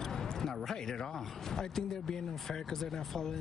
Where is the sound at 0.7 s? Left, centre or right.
Centre.